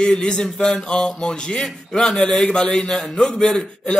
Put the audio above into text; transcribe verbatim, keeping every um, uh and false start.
Les enfants à manger، يعني لا يجب علينا أن نجبر.